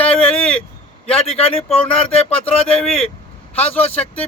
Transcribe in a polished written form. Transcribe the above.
त्यावेळी या ठिकाणी पवनार ते पत्रादेवी हा जो शक्ती.